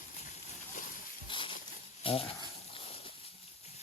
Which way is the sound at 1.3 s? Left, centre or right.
Centre.